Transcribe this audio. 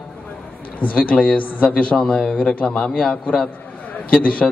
Zwykle jest zawieszone reklamami, a akurat kiedy